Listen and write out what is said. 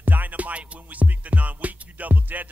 Dynamite when we speak the non-weak, you double dead.